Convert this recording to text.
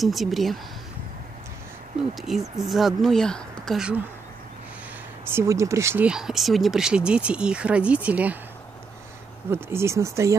Сентябре. Ну вот и заодно я покажу. Сегодня пришли дети и их родители. Вот здесь на стоянке.